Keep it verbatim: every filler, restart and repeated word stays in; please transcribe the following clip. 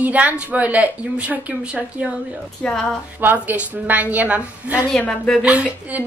İğrenç böyle yumuşak yumuşak yağlıyor. Ya. Vazgeçtim, ben yemem. Ben de yemem. Böbreğimi...